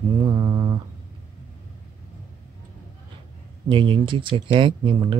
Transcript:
Cũng như những chiếc xe khác, nhưng mà nó.